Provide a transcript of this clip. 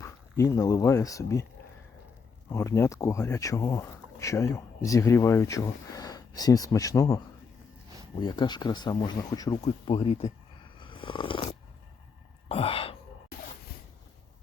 І наливає собі горнятку гарячого чаю, зігріваючого. Всім смачного. Ой, яка ж краса, можна хоч руку погріти. Ах.